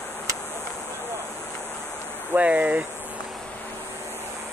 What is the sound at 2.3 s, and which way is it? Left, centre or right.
Speech, right.